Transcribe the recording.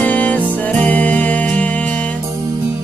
Essere.